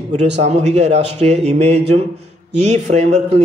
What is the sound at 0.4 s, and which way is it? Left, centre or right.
A man's voice, right.